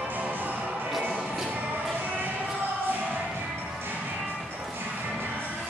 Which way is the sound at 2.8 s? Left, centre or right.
Right.